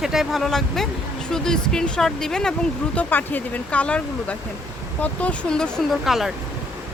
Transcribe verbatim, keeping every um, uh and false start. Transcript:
সেটাই ভালো লাগবে শুধু স্ক্রিনশট দিবেন এবং দ্রুত পাঠিয়ে দিবেন। কালারগুলো দেখেন, কত সুন্দর সুন্দর কালার।